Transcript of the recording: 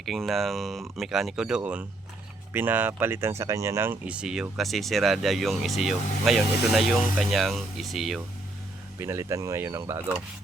Ng mekaniko doon, pinapalitan sa kanya ng ECU kasi sirada yung ECU. Ngayon, ito na yung kanyang ECU. Pinalitan ngayon ng bago.